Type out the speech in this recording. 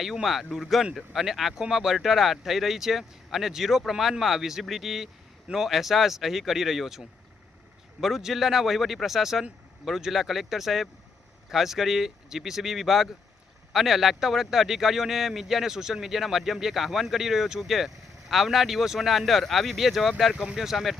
વાયુમાં દુર્ગંધ અને આંખોમાં બળતરા થઈ રહી છે અને ઝીરો પ્રમાણમાં વિઝિબિલિટીનો અહેસાસ અહીં કરી રહ્યો છું. ભરૂચ જિલ્લાના વહીવટી પ્રશાસન, ભરૂચ જિલ્લા કલેક્ટર સાહેબ, ખાસ કરી જીપીસીબી વિભાગ અને લાગતા વળગતા અધિકારીઓને મીડિયા અને સોશિયલ મીડિયાના માધ્યમથી એક આહવાન કરી રહ્યો છું કે આવનાર દિવસોના અંદર આવી બે જવાબદાર કંપનીઓ સામે.